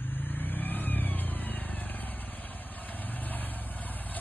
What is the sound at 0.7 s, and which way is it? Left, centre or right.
Vehicle, left.